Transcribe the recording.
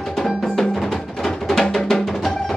(no speech)